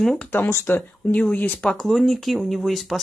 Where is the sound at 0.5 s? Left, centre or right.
Left.